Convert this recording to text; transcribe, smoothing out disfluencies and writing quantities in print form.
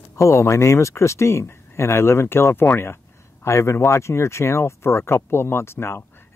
Hello, my name is Christine, and I live in California. I have been watching your channel for a couple of months now,